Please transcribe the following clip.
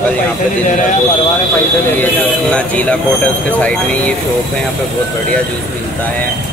यहाँ पे दिन भर बहुत ये जो अपना जिला कोर्ट है उसके साइड में ये शॉप है, यहाँ पे बहुत बढ़िया जूस मिलता है।